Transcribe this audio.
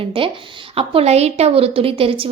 அப்போ லைட்டாக ஒரு துளி தெரிச்சு.